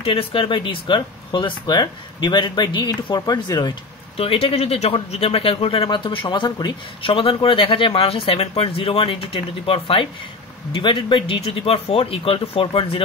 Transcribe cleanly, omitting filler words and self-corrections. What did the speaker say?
10 square by d square whole square divided by d into 4.08। তো এটাকে যদি আমরা ক্যালকুলেটরের মাধ্যমে সমাধান করি, সমাধান করে দেখা যায় মান আসে 7.01 into 10 to the power 5 divided by d to the power 4 equal to 4.0।